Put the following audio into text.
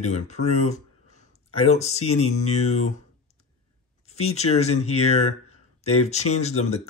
To improve. I don't see any new features in here. They've changed them, the